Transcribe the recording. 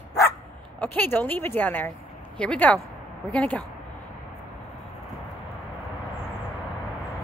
Okay, don't leave it down there. Here we go. We're going to go.